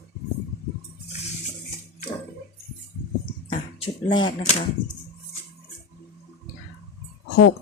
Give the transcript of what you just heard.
อ่ะ ชุดแรกนะคะ 6